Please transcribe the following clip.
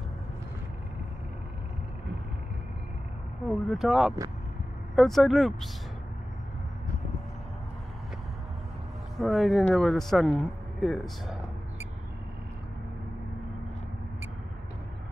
Over the top, outside loops. Right in there where the sun is.